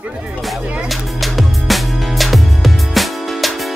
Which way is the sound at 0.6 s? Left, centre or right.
Right.